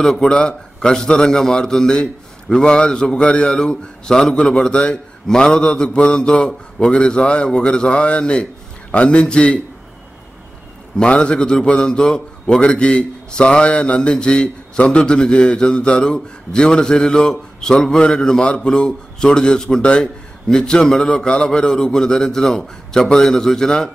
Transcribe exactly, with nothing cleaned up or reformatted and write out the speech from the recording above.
కూడా కష్టతరంగా మారుతుంది. వివాహాది శుభకార్యాలు సానుకూల పడతాయి. మానవతా దృక్పథంతో ఒకరి సహాయ ఒకరి సహాయాన్ని అందించి మానసిక దృక్పథంతో ఒకరికి సహాయాన్ని అందించి సంతృప్తిని చెందుతారు. జీవనశైలిలో స్వల్పమైనటువంటి మార్పులు చోటు చేసుకుంటాయి. నిత్యం మెడలో కాలభైరవ రూపుని ధరించడం చెప్పదగిన సూచన.